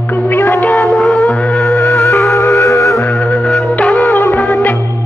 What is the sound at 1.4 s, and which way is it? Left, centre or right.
Music, centre.